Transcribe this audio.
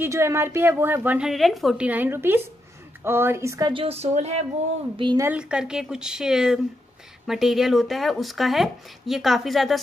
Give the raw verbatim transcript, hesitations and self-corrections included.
जो M R P है वो है one hundred and forty nine rupees. और इसका जो सोल है वो विनल करके कुछ मटेरियल होता है उसका है। ये काफ़ी ज़्यादा।